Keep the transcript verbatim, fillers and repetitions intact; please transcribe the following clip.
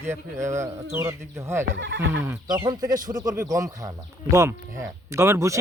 দিয়ে আহ, চৌরার দিক দিয়ে হয়ে গেল, হুম হুম, হুম। তখন থেকে শুরু করবি গম খাওয়ানা। গম? হ্যাঁ। গমের ভুসি।